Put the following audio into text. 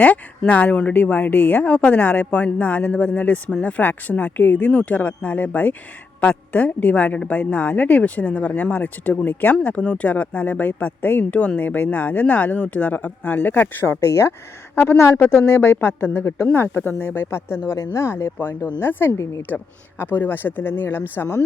4 കൊണ്ട് ഡിവൈഡ് ചെയ്യുക. അപ്പോൾ 16.4 എന്ന് പറയുന്ന ഡെസിമലിനെ ഫ്രാക്ഷനാക്കി എഴുതി 164/10 divided by 4. Division എന്ന് പറഞ്ഞാൽ മറിച്ചിട്ട് ഗുണിക്കാം. അപ്പോൾ 164/10 ഇൻറ്റു 1/4, 4 164-ൽ കട്ട് ഷോർട്ട് ചെയ്യുക. അപ്പോൾ 41/10 എന്ന് കിട്ടും. 41/10 എന്ന് പറയുന്നത് 4.1 സെൻറ്റിമീറ്റർ. അപ്പോൾ ഒരു വശത്തിന്റെ നീളം സമം.